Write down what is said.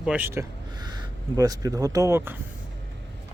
Бачите, без підготовок.